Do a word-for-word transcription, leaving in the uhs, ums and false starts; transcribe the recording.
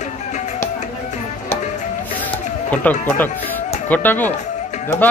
కొట్టకు కొట్టకు కొట్టకు దెబ్బ.